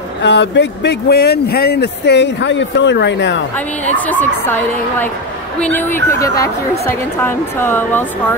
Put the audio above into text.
Big, big win, heading to state. How are you feeling right now? I mean, it's just exciting. Like, we knew we could get back here a second time to Wells Fargo.